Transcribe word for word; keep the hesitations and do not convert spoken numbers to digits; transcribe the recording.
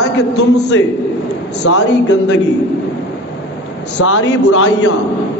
कि तुमसे सारी गंदगी, सारी बुराइयां।